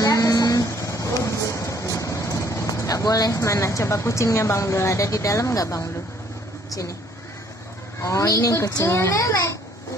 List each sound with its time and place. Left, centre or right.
0.0 s a sound: left
6.7 s speech: left
8.0 s a woman's voice: left